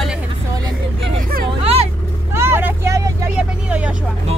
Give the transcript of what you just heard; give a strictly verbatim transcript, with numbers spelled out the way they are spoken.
Es el sol, entendí, es el sol. ¡Ay! ¡Ay! Por aquí había, ya había venido Joshua. No.